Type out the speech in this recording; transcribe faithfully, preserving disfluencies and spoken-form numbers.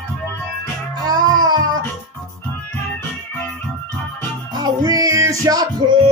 I, I wish I could.